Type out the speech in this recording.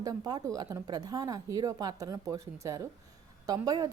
పాటు అతను ప్రధాన హీరో పాత్రలను పోషించారు. 90వ.